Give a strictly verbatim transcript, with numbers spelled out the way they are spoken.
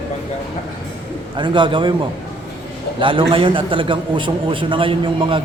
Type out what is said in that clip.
Anong gagawin mo? Lalo ngayon at talagang usong-uso na ngayon yung mga.